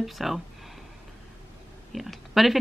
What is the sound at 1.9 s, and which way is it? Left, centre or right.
Speech, centre.